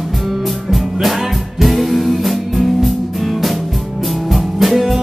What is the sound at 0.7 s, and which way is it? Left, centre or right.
Music, centre.